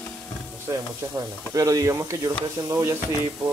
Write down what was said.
No sé, muchas vainas. Pero digamos que yo lo estoy haciendo hoy así.